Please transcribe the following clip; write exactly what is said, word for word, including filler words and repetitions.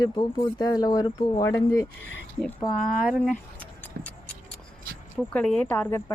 பூ பூத்து அதில் ஒரு பூ உடஞ்சி பாருங்க, பூக்களையே டார்கெட்.